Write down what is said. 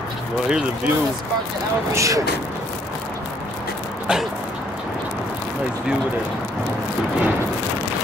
Well, here's a view. Nice view of the.